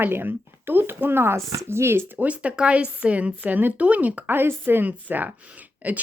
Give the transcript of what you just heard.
Тут у нас є ось така есенція, не тонік, а есенція.